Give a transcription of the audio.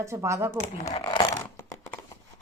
আছে বাঁধাকপি।